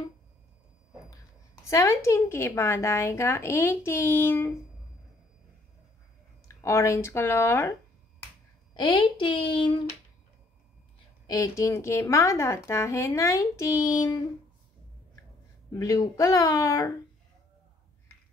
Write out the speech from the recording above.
17 के बाद आएगा 18, orange colour 18। 18 के बाद आता है 19, ब्लू कलर।